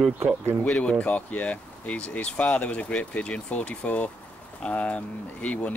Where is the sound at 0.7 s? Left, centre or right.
Left.